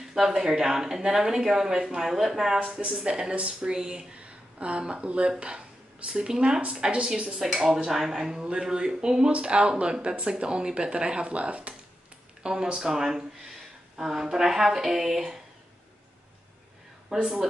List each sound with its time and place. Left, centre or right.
0.0 s speech: centre
2.6 s speech: right
7.5 s speech: centre; by 11.7 s right
12.7 s speech: centre
17.1 s speech: centre